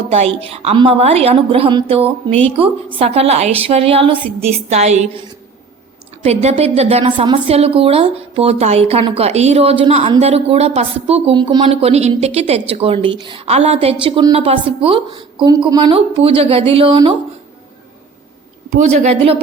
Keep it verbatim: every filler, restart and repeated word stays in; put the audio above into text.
పోతాయి. అమ్మవారి అనుగ్రహంతో మీకు సకల ఐశ్వర్యాలు సిద్ధిస్తాయి. పెద్ద పెద్ద ధన సమస్యలు కూడా పోతాయి. కనుక ఈ రోజున అందరూ కూడా పసుపు కుంకుమను కొని ఇంటికి తెచ్చుకోండి. అలా తెచ్చుకున్న పసుపు కుంకుమను పూజ గదిలోను పూజ గదిలో.